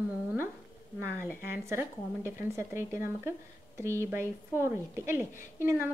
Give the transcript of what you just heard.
3, 4. Answer common difference എത്ര കിട്ടി നമുക്ക്? 3/4 കിട്ടി അല്ലേ? ഇനി നമുക്ക്.